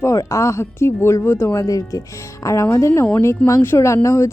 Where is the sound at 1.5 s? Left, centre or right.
Left.